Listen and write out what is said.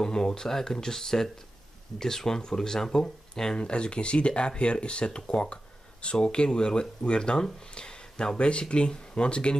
Mode. So I can just set this one, for example, and as you can see, the app here is set to Quark. So okay, we are done. Now basically, once again,